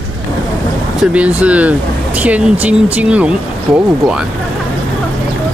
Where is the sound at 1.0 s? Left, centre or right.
Centre.